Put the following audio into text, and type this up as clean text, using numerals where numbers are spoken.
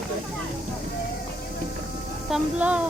Sampla.